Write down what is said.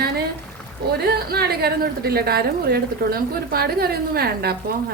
ഞാൻ ഒരു നാളികേരമൊന്നും എടുത്തിട്ടില്ല കേട്ടോ, അരമുറി എടുത്തിട്ടുള്ളൂ. നമുക്ക് ഒരുപാട് കറിയൊന്നും വേണ്ട. അപ്പോൾ